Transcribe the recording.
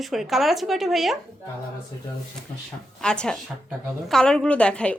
Colour আছে কয়টা ভাইয়া? কালার আছে, এটা হচ্ছে আপনার আচ্ছা, 7টা কালার। কালারগুলো দেখাই।